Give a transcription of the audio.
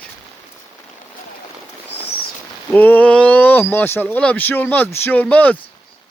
Oh maşallah. Ola bir şey olmaz, bir şey olmaz.